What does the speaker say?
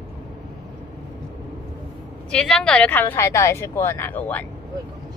其实这样根本就看不出来到底是过了哪个弯。